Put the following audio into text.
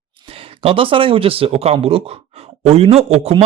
Galatasaray hocası Okan Buruk, oyunu okuma